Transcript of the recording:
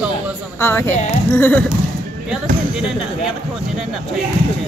Goal was on the Oh, okay. The other team did end up, the other court did end up changing.